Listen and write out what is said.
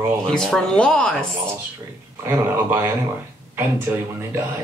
He's from Lost. On Wall Street. I got an alibi anyway. I didn't tell you when they died.